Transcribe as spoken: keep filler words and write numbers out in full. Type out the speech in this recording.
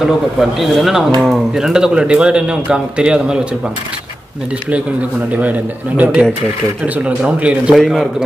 அளவுக்கு குவாலிட்டி. இதில் என்னன்னா வந்து இது ரெண்டுத்துக்குள்ள டிவைடர்னே உங்களுக்கு காம தெரியாத மாதிரி வச்சிருப்பாங்க. இந்த டிஸ்பிளேக்கும் இதுக்குள்ள டிவைடர் ரெண்டு okay okay okay எப்படி சொல்கிறது, கிரவுண்ட் கிளியரன்ஸ் ப்ளைனாக இருக்கிற.